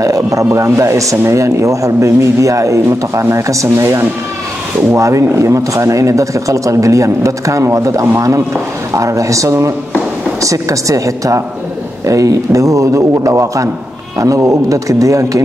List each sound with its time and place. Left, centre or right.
0.0 s speech: right